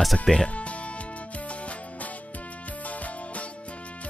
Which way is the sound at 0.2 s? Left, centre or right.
Left.